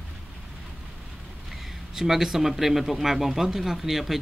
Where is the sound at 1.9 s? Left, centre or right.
Centre.